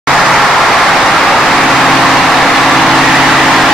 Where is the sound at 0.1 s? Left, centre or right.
Centre.